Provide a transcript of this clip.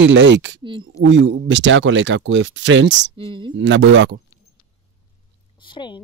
Like huyu best yako like akuwe friends na boy wako? Friend.